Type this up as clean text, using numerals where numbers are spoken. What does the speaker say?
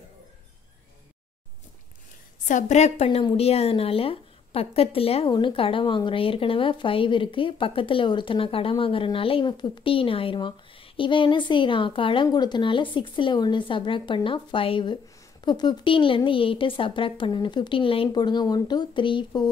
Subtract பண்ண முடியாதனால பக்கத்தில் ஒன்று கடன் வாங்குகிறோம். ஏற்கனவே 5 இருக்குது, பக்கத்தில் ஒருத்தனை கடன் வாங்குறதுனால இவன் 15 ஆயிடுவான். இவன் என்ன செய்கிறான், கடன் கொடுத்தனால 6ல் 1 சப்ராக்ட் பண்ணால் 5. இப்போ 15லேருந்து 8 சப்ராக்ட் பண்ணணும். 15 லைன் போடுங்க. 1 2 3 4.